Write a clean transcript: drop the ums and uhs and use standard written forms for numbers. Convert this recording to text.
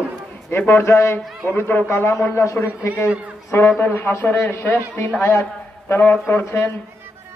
এ পর্যায়ে পবিত্র কালামুল্লাহ শরীফ থেকে সূরাতুল হাশরের শেষ 3 আয়াত তেলাওয়াত করছেন।